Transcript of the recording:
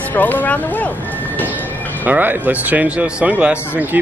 Stroll around the world. All right, let's change those sunglasses and keep